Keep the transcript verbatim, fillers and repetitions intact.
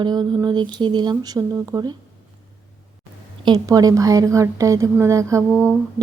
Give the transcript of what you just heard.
ধুনো দেখিয়ে দিলাম সুন্দর করে। এরপরে ভাইয়ের ঘরটায় ধুনো দেখাবো।